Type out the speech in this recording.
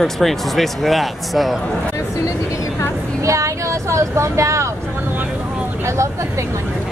Experience was basically that, so. As soon as you get your pass, you Yeah, I know, that's why I was bummed out. I wanted to wander the hall again. I love the thing on your head.